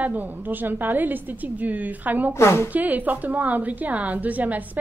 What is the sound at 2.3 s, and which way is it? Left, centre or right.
Gasp, left.